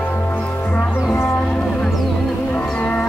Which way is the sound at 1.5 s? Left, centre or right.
Centre.